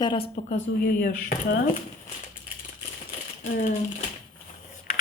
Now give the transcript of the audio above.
Teraz pokazuję jeszcze.